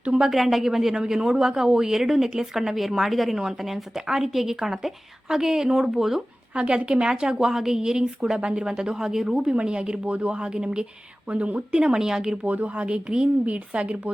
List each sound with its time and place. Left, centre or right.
0.2 s speech: centre
6.5 s speech: right
7.3 s speech: centre
11.3 s speech: right
11.9 s speech: centre
12.5 s speech: right
13.4 s speech: right